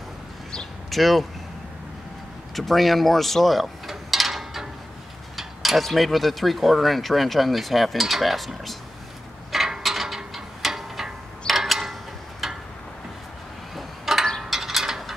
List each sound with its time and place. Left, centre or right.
0.8 s speech: centre
2.5 s a sound: centre
5.9 s speech: centre
9.5 s mechanisms: centre
11.4 s tick-tock: centre
13.7 s a sound: centre